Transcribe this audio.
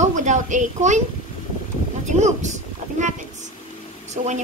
Without a coin, nothing moves, nothing happens. So when you